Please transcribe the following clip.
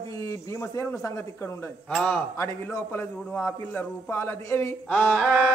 భీమసేనుని సంగతి ఇక్కడ ఉండదు. అడవి లోపల చూడు ఆ పిల్ల రూపాల దేవి.